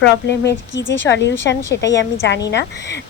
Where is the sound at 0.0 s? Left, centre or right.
Left.